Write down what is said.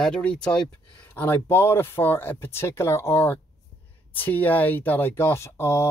Leathery type, and I bought it for a particular RTA that I got.